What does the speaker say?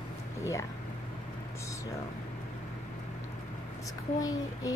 Yeah. So it's going.